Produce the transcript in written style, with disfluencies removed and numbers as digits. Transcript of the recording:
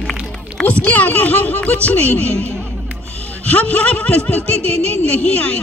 उसके आगे हम कुछ नहीं हैं। हम यहाँ प्रस्तुति देने नहीं आए।